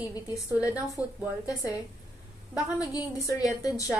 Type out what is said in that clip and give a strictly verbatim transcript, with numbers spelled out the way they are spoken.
Activities tulad ng football kasi baka maging disoriented siya.